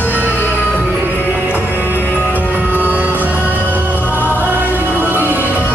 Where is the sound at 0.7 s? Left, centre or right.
Left.